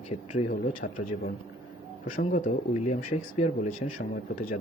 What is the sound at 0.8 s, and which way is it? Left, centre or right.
Speech, left.